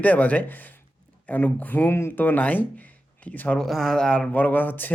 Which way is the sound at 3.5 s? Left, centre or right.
Centre.